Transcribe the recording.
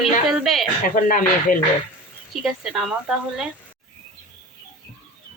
ফেলবে? এখন নামিয়ে ফেলবো। ঠিক আছে, নামাও তাহলে।